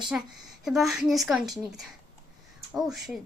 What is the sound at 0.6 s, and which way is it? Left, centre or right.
A woman's voice, centre.